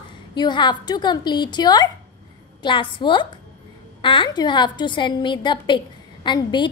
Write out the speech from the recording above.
You have to complete your classwork and you have to send me the pic and be.